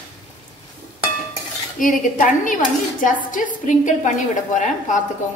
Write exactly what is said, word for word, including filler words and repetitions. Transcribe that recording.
இதுக்கு தண்ணி வந்து ஜஸ்ட் ஸ்ப்ரிங்கிள் பண்ணி விட போகிறேன், பார்த்துக்கோங்க.